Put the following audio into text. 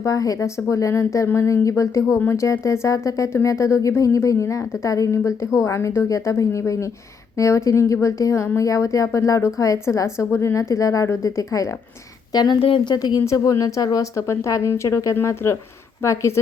आहेत असं बोलल्यानंतर मग निंगी बोलते, हो म्हणजे त्याचा अर्थ काय, तुम्ही आता दोघी बहिणी बहिणी ना? तर तारिणी बोलते, हो आम्ही दोघी आता बहिणी बहिणी. मग यावरती निंगी बोलते, हं मग यावरती आपण लाडू खाऊयात चला, असं बोलून ना तिला लाडू देते खायला. त्यानंतर यांच्या तिघींचं बोलणं चालू असतं, पण तारिणीच्या डोक्यात मात्र बाकीचं.